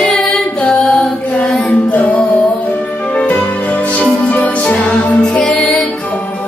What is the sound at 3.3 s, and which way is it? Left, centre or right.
Music, left.